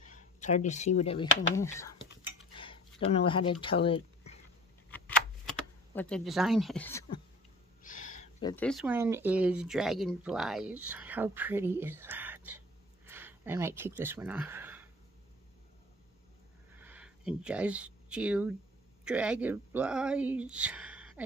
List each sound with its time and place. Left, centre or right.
0.0 s speech: left
2.6 s a sound: centre
3.6 s speech: centre
4.9 s typewriter: centre
7.8 s speech: left; by 14.9 s centre
16.7 s a sound: centre
19.0 s speech: centre